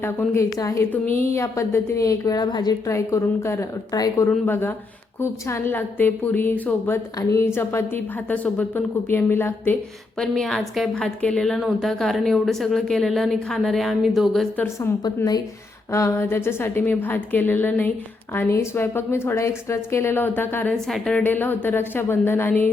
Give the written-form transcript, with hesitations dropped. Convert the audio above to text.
टाकून घ्यायचं आहे. तुम्ही या पद्धतीने एक वेळा भाजी ट्राय करून बघा, खूप छान लागते पुरीसोबत आणि चपाती भातासोबत पण खूप यमी लागते. पण मी आज काय भात केलेला नव्हता, कारण एवढं सगळं केलेलं आणि खाणारे आम्ही दोघंच तर संपत नाही, त्याच्यासाठी मी भात केलेला नाही. आणि स्वयंपाक मी थोडा एक्स्ट्राच केलेला होता, कारण सॅटर्डेला होतं रक्षाबंधन आणि.